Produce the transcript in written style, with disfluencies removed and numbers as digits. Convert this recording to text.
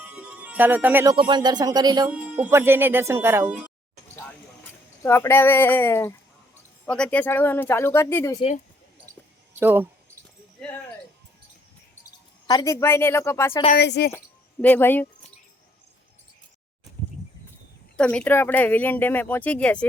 ચાલો, તમે લોકો પણ દર્શન કરી લો, ઉપર જઈને દર્શન કરાવું. તો આપણે હવે પગથિયા ચડવાનું ચાલુ કરી દીધું છે. જો, હાર્દિકભાઈ ને એ લોકો પાછળ આવે છે, બે ભાઈઓ. તો મિત્રો, આપણે વિલિયન ડેમે પહોંચી ગયા છે.